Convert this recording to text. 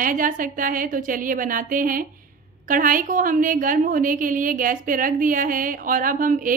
जा सकता है। तो चलिए बनाते हैं। कढ़ाई को हमने गर्म होने के लिए गैस पे रख दिया है और अब हम एक